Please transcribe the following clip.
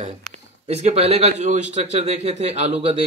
इसके पहले का जो स्ट्रक्चर देखे थे आलू का।